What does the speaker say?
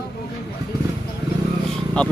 आप।